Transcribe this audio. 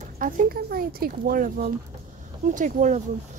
I think I might take one of them. I'm gonna take one of them.